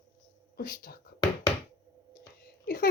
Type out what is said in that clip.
Ось так. І хай.